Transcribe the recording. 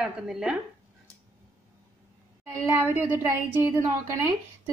ആക്കുന്നില്ല. എല്ലാവരും ഇത് ട്രൈ ചെയ്ത് നോക്കണേ.